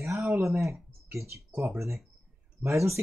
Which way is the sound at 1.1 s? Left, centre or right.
Right.